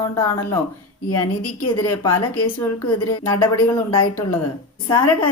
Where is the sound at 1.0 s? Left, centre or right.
Left.